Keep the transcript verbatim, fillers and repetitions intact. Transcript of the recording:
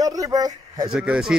Arriba. Eso hay que decir.